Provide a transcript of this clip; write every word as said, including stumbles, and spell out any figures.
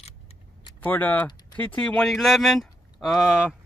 For the P T one eleven, uh,